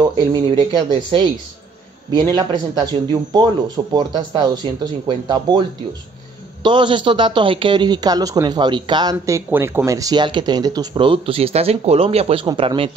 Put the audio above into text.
El mini breaker de 6. Viene la presentación de un polo, soporta hasta 250 voltios. Todos estos datos hay que verificarlos con el fabricante, con el comercial que te vende tus productos. Si estás en Colombia, puedes comprar